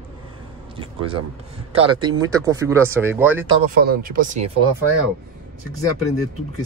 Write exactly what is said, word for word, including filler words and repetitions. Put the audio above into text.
Que coisa... Cara, tem muita configuração. É igual ele tava falando, tipo assim, ele falou: Rafael, se quiser aprender tudo que